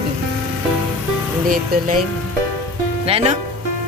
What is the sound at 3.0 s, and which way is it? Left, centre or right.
Speech, right.